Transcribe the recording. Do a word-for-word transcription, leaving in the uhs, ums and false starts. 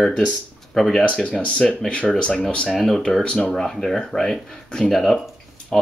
This rubber gasket is gonna sit, make sure there's like no sand, no dirt, no rock there, right? Clean that up.